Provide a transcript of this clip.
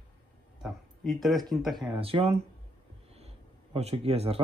i3 quinta generación, 8 GB de